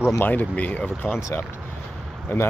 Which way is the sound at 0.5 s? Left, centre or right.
Left.